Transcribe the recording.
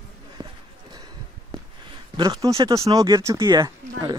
दरख्तों से तो स्नो गिर चुकी है।